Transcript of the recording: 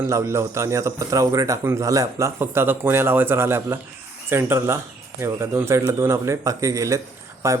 लावलेला होता आणि आता पत्रा वगैरे टाकून झाला आहे आपला. फक्त आता कोण्या लावायचा राहिला आहे आपला सेंटरला. हे बघा, दोन साईडला दोन आपले पाके गेलेत. पाय.